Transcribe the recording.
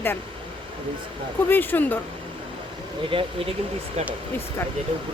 দেন, খুবই সুন্দর। এটা কিন্তু স্কার্ট। স্কার্ট। এটা।